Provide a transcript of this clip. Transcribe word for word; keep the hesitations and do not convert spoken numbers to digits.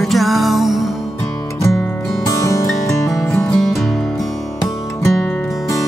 Down.